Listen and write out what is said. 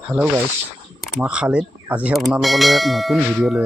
Hello' guys, মই খালিদ। আজি আপোনালোকলৈ এক নতুন ভিডিঅ' লৈ।